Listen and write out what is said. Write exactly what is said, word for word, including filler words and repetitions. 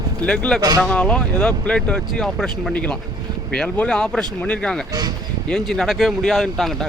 லெக்கில் கட்டானாலும் ஏதோ பிளேட்டை வச்சு ஆப்ரேஷன் பண்ணிக்கலாம். இப்போ எல்போலையும் ஆப்ரேஷன் பண்ணியிருக்காங்க. ஏஞ்சி நடக்கவே முடியாதுன்ட்டாங்க.